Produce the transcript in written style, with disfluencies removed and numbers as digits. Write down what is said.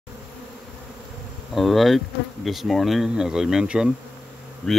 All right, this morning, as I mentioned, we